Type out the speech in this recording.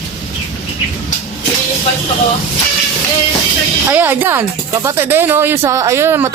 Yun yung pwesto ko. Eh, Ayan, dyan. Kapatid, ayun, oh, yung sa, ayun,